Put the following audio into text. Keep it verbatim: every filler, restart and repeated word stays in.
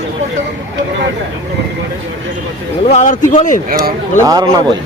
നിങ്ങൾ വളർത്തിക്കോളി. ആറെണ്ണം പോയി.